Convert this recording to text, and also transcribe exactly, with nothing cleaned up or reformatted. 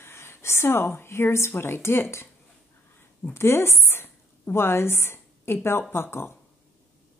So here's what I did. This was a belt buckle.